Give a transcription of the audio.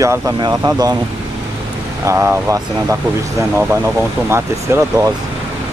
Também ela tá dando a vacina da Covid-19, aí nós vamos tomar a terceira dose.